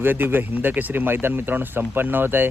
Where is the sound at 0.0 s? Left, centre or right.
Right.